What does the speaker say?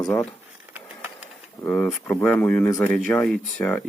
Назад. З проблемою не заряджається.